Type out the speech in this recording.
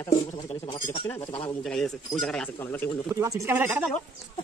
বাবা খুঁজে পাচ্ছে না, বলছে বাবা অমুক জায়গায় এসে ওই জায়গাটায় আছে, চলো। এবার সেই নতুন সিসি ক্যামেরায় দেখা যায়।